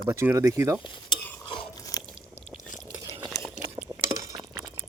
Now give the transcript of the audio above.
এবার চিংড়িটা দেখিয়ে দাও।